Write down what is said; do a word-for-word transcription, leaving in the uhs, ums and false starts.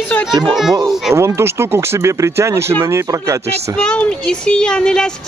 И вон ту штуку к себе притянешь и на ней прокатишься.